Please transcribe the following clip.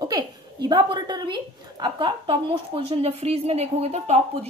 Okay, evaporator भी आपका top most position, जब फ्रीज में देखोगे तो टॉप पोजीशन।